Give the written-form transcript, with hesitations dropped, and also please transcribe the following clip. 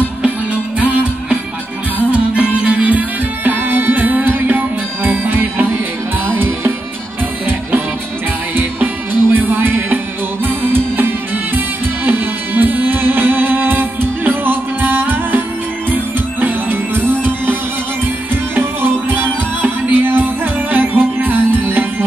มาลงนั่งปัทมัง สาวเพลอย่องเข้าไปให้ไกล แล้วแกล้งหลอกใจ มือไวๆดูมั่ง เอื้อมมือ ลูบหลัง เอื้อมมือ ลูบหลังเดี๋ยวเธอคงนั่งละ